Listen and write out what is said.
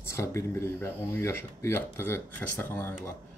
Çıxa bilmirik və onun yatdığı xəstəxana ilə.